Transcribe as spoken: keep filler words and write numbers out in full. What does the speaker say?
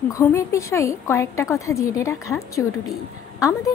ঘুমের বিষয়ে কয়েকটা কথা জেনে রাখা জরুরি। আমাদের।